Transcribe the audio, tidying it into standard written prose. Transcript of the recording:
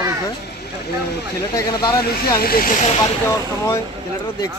ছেলেটা এখানে দাঁড়ায় রয়েছে, আমি দেখছি বাড়ি যাওয়ার সময় ছেলেটা দেখছি।